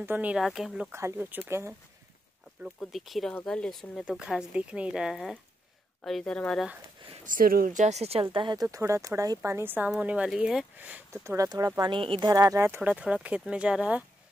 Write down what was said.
तो निरा के हम लोग खाली हो चुके हैं। आप लोग को दिख ही रहा होगा, लहसुन में तो घास दिख नहीं रहा है। और इधर हमारा सौर ऊर्जा से चलता है, तो थोड़ा थोड़ा ही पानी, शाम होने वाली है तो थोड़ा थोड़ा पानी इधर आ रहा है, थोड़ा थोड़ा खेत में जा रहा है।